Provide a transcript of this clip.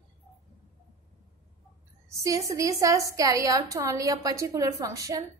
Since these cells carry out only a particular function,